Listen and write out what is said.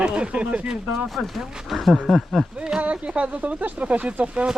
On to napierdala. No ja jak jechałem, to też trochę się cofnąłem.